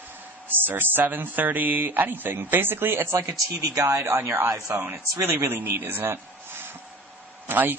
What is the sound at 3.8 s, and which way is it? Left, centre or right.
Speech, right.